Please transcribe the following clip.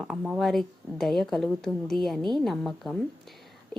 అమ్మవారి దయ కలుగుతుంది అని నమ్మకం.